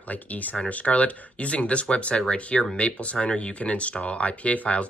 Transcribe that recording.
Like eSigner Scarlet. Using this website right here, MapleSigner, you can install IPA files.